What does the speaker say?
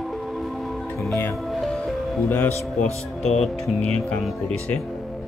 ধুনীয়া, পূৰা স্পষ্ট ধুনীয়া কাম কৰিছে।